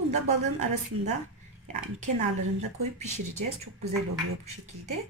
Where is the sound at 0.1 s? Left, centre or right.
Centre.